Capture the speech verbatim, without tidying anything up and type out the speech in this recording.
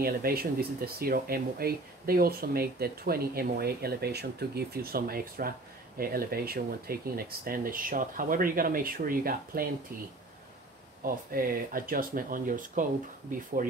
Elevation. This is the zero M O A. They also make the twenty M O A elevation to give you some extra uh, elevation when taking an extended shot. However, you gotta make sure you got plenty of uh, adjustment on your scope before.